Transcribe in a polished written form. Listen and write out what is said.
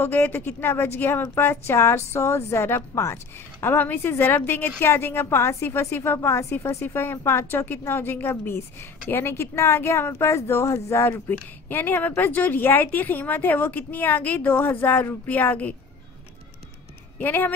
हो गए तो कितना बच गया हमारे पास 400 ज़रब 5। अब हम इसे ज़रब देंगे तो क्या आ जाएगा 5 0 0 5 0 0 या 5 चौक कितना हो जाएगा 20, यानी कितना आ गया हमारे पास 2000 रुपये। यानी हमारे पास जो रियायती कीमत है वो कितनी आ गई 2000 रुपये आ गई। यानी हमें।